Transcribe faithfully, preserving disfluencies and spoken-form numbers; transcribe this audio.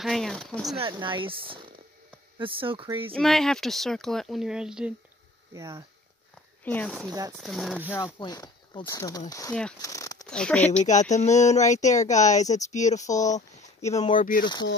Hang on. One second. Isn't that nice? That's so crazy. You might have to circle it when you're editing. Yeah. Yeah. See, that's the moon. Here, I'll point. Hold still. Yeah. Okay, we got the moon right there, guys. It's beautiful. Even more beautiful.